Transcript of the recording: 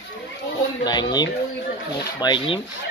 Một đàn nhím, một bầy nhím.